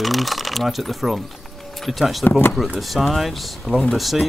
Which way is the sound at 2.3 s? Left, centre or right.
Left.